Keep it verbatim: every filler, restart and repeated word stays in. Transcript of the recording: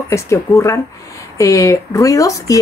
Es que ocurran eh, ruidos y